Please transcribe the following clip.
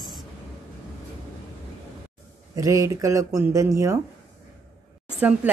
Red color kundan here. Some